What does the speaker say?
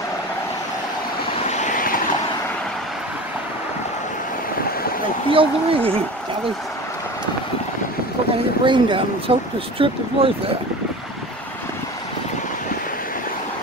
I feel the rain. We're going to get rained on. Let's hope this trip is worth it.